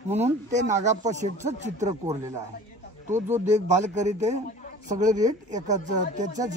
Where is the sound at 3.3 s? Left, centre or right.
Right.